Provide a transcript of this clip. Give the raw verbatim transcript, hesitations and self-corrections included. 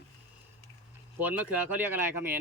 ผลมะเขือเขาเรียกอะไรเขมร?